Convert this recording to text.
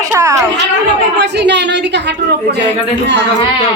হাঁটুর ওপর বসি না, ওইদিকে হাঁটুর ওপরে। জায়গাটা একটু ফাঁকা করতে হবে।